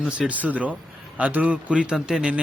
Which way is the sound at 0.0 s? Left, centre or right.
Centre.